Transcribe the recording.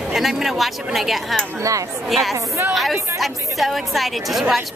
And I'm going to watch it when I get home. Nice. Yes. Okay. I'm so excited. Did you watch